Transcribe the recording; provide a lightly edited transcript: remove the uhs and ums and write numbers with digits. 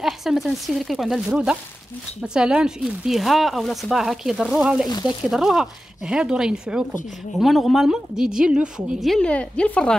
أحسن مثلا السيدة اللي كيكون عندها البرودة مثلا في ايديها أو صباعها كيضروها ولا ايدها كيضروها، هادو راه ينفعوكم. هما normalement ديال le four، ديال الفران.